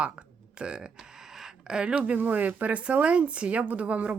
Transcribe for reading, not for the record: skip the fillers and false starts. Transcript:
Любі мої переселенці, я буду вам робити.